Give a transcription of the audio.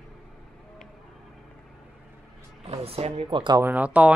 Để xem cái quả cầu này nó to.